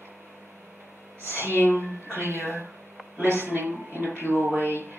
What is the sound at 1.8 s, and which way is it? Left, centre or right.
Speech, right.